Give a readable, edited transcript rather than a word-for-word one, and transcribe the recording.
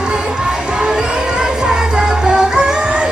우리를 찾아 떠나.